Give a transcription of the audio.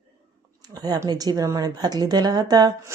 હવે આપણે જે પ્રમાણે ભાત લીધેલા હતા.